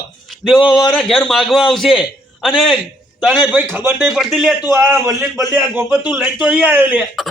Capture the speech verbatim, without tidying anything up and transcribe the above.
દેવા વાળા ઘેર માગવા આવશે અને તને ભાઈ ખબર નહીં પડતી લે, તું આ વલ્લી ને બલ્લી આ ગોપત તું લઈ તો અહીં આવ્યો લે.